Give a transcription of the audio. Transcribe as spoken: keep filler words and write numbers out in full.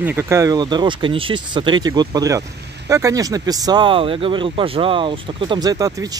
Никакая велодорожка не чистится третий год подряд. Я, конечно, писал, я говорил, пожалуйста, кто там за это отвечает.